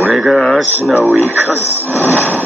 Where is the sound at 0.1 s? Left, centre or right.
Centre.